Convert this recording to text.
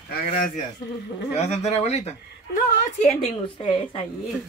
Ah, gracias. ¿Se va a sentar, abuelita? No, sienten ustedes allí.